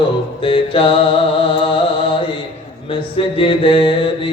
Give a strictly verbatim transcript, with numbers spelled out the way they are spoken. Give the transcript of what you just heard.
জপতে চাই মসজিদের।